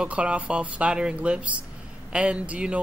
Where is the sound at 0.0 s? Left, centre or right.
Centre.